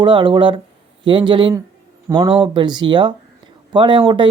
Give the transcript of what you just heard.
அலுவலர் ஏஞ்சலின் மனோபெல்சியா, பாளையங்கோட்டை.